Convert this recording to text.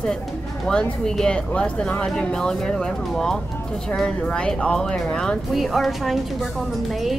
Once we get less than 100 millimeters away from the wall, to turn right all the way around. We are trying to work on the maze.